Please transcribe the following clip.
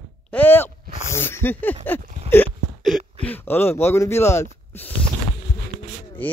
Help! Hold on, welcome to Beelines.